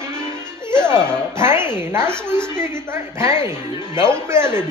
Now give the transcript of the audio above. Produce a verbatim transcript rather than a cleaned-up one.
Yeah, pain, not sweet sticky thing. Pain, no melody.